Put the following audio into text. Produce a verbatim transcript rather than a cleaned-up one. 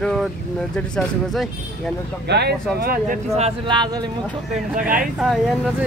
जेठी सासूको चाहिँ यहाँनिर टक्क पसल छ। जेठी सासू लाजले मुख छोप्दै हुनुहुन्छ गाइस। यहाँनिर चाहिँ।